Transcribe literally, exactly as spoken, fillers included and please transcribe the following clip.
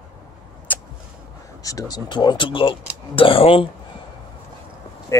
She doesn't want to go down.